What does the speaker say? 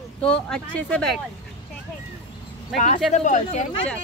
तो अच्छे से बैठ. मैं टीचर को बोलती हूँ, रुक जा.